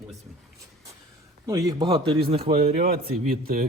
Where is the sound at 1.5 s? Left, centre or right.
Centre.